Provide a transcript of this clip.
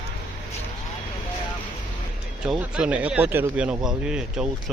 1471 રૂપિયાનો ભાવ છે, 1400.